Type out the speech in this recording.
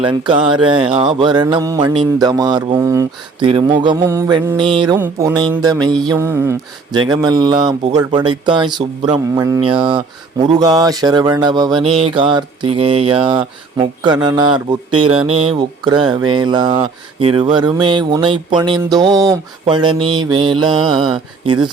அலங்கார ஆபரணம் அணிந்த மார்பும் திருமுகமும் வெண்ணீரும் புனைந்த மெய்யும் ஜெகமெல்லாம் புகழ் படைத்தாய் சுப்பிரமணியா. முருகா சரவணபவனே கார்த்திகேயா முக்கணனார் புத்திரனே உக்ரவேலா இருவருமே உனை பணிந்தோம் பழனி வேலா. இது.